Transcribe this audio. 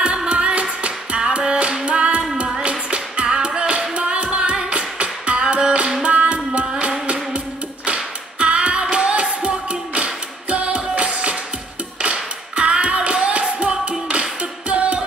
Mind, out of my mind, out of my mind, out of my mind. I was walking with a ghost. I was walking with a ghost.